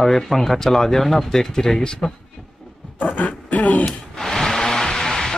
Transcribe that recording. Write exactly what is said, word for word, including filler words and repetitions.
अब ये पंखा चला दिया ना, अब देखती रहेगी इसको।